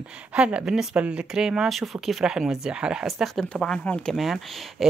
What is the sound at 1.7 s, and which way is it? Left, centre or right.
Speech, centre.